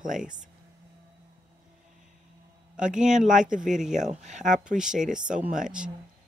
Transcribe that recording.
Place. Again, like the video. I appreciate it so much.